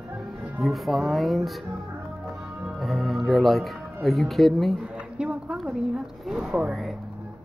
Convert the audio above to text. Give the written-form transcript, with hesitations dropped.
You find, and you're like, are you kidding me? You want quality, you have to pay for it.